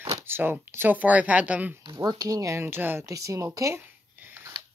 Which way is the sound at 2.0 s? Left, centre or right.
Right.